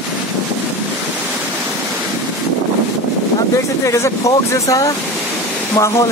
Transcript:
आप देख सकते हैं कैसे फॉग जैसा माहौल।